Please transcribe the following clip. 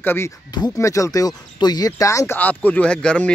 कभी धूप में चलते हो, तो ये टैंक आपको जो है गर्म नहीं।